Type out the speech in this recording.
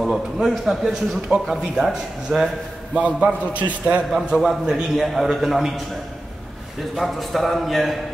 Samolotu. No już na pierwszy rzut oka widać, że ma on bardzo czyste, bardzo ładne linie aerodynamiczne. Jest bardzo starannie.